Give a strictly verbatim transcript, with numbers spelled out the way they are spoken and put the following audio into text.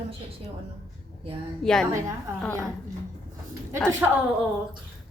Siya, siya yung ano. Yan. Yan. Okay na? Oh, Oo. yan. Mm. Ito siya, oo. Oh,